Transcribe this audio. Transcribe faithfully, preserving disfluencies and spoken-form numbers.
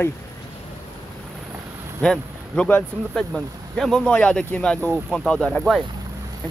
Aí. Vendo? Jogou ela em cima do pé de manga. Gente, vamos dar uma olhada aqui mais no Pontal do Araguaia.